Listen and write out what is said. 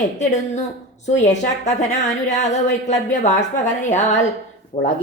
എത്തിടുന്നു സുയശകഥനാനുരാഗ വൈക്ലഭ്യ ബാഷ്പകലയാൽ.